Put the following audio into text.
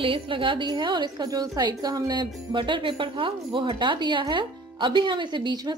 Less लगा दी है और इसका जो साइड का हमने बटर पेपर था वो हटा दिया है। अभी हम इसे बीच में